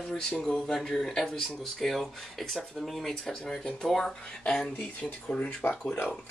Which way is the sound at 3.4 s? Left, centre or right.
Centre.